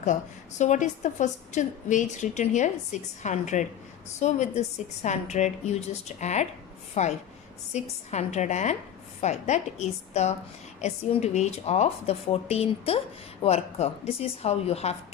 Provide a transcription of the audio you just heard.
So what is the first wage written here? 600. So with the 600 you just add 5. 605. That is the assumed wage of the 14th worker. This is how you have